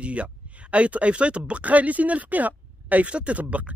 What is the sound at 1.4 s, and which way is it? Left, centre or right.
Speech, right.